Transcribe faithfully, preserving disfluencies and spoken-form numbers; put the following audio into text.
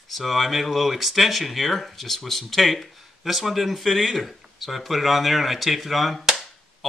So I made a little extension here, just with some tape. This one didn't fit either. So I put it on there and I taped it on.